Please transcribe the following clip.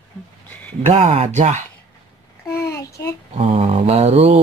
Gajah. Gajah. Oh, baru.